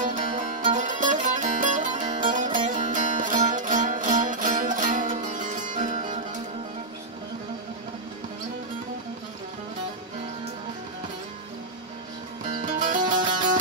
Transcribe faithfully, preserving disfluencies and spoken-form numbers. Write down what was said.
(no speech)